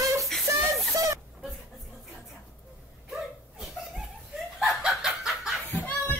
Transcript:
Let's go, let's go, let's go, let's go. Come on.